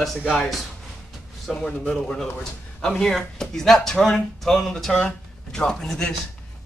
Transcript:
Unless the guy is somewhere in the middle, or in other words, I'm here, he's not turning, telling him to turn, I drop into this.